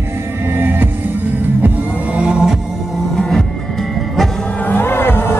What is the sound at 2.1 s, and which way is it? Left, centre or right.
Music, right.